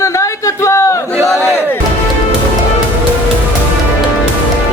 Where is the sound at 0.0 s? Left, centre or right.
Left.